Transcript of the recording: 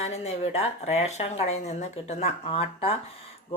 ഞാനിന്നിവിടെ റേഷൻ കടയിൽ നിന്ന് കിട്ടുന്ന ആട്ട.